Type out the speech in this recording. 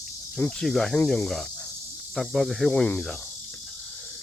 정치가 행정가 딱 봐도 해공입니다.